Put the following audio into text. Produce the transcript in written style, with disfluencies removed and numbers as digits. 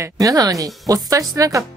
皆様にお伝えしてなかっ